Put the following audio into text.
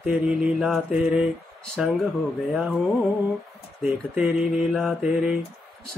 तेरी लीला तेरे संग हो गया हूँ, देख तेरी लीला तेरे।